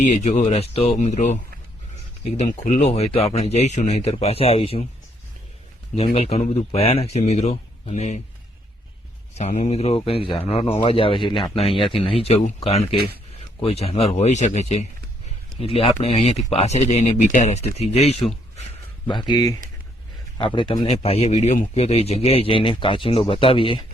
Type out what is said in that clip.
જો રસ્તો મિત્રો એકદમ ખુલ્લો હોય તો આપણે જઈશું, નહીંતર પાછા આવીશું. જંગલ ઘણું બધું ભયાનક છે મિત્રો. અને સામે મિત્રો કંઈક જાનવરનો અવાજ આવે છે, એટલે આપણે અહીંયાથી નહીં જવું, કારણ કે કોઈ જાનવર હોઈ શકે છે. એટલે આપણે અહીંયાથી પાસે જઈને બીજા રસ્તેથી જઈશું. બાકી આપણે તમને ભાઈએ વિડીયો મૂક્યો તો એ જગ્યાએ જઈને કાચિંડો બતાવીએ.